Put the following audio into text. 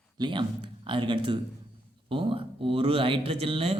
இல்லையா? அதற்கு அடுத்தது இப்போது ஒரு ஹைட்ரஜனில்.